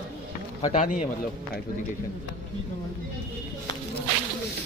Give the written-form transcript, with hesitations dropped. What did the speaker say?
हटानी है मतलब हाइपोथिकेशन।